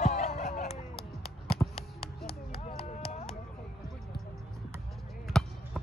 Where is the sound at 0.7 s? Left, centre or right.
Centre.